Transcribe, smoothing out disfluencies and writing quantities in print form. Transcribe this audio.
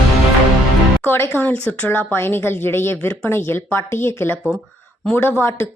கொடைக்கானல் சுற்றுலா பயணிகள் இடையே விற்பனையில் பட்டிய கிளப்பும் முடவாட்டு.